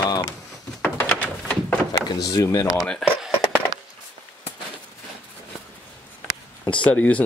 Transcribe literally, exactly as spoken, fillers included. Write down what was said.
Um, if I can zoom in on it. Instead of using